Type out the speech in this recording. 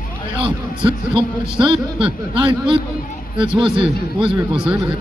Ja, kommt schnell. Nein, jetzt muss ich mich persönlich.